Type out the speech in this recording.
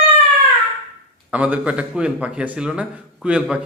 আমাদের কয়টা কোয়েল পাখি আছিল না, কোয়েল পাখি।